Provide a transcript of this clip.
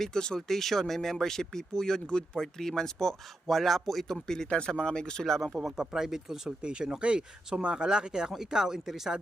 Consultation, may membership fee po yun, good for 3 months po. Wala po itong pilitan sa mga may gusto lamang po magpa-private consultation. Okay? So mga kalaki, kaya kung ikaw interesado